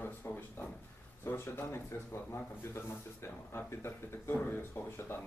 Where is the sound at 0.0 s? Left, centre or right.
Left.